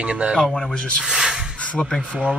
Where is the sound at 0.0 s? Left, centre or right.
Right.